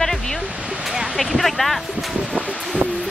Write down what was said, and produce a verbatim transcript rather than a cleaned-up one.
Better view? Yeah. Hey, keep it like that.